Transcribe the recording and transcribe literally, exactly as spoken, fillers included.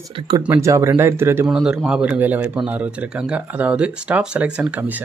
Recruitment job ரெண்டாயிரத்தி இருபத்தி மூணு வந்து ஒரு மாபெரும் வேலை வாய்ப்பு ஒன்று அறிவிச்சிருக்காங்க. அதாவது staff selection commission.